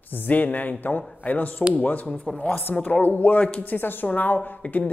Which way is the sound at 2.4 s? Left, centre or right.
Left.